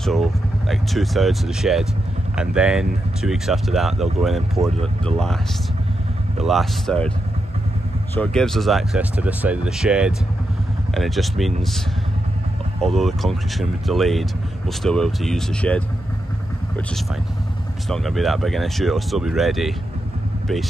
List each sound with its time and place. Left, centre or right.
0.0 s speech: centre
6.4 s speech: centre
8.1 s speech: centre
12.8 s speech: centre
17.8 s speech: centre